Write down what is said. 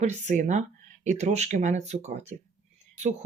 Апельсина і трошки в мене цукатів.